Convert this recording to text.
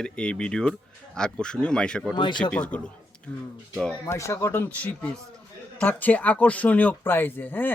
এই ভিডিওর আকর্ষণীয় মাইশা কটন থ্রি পিসগুলো। তো মাইশা cotton three piece থাকছে আকর্ষণীয় প্রাইজে। হ্যাঁ।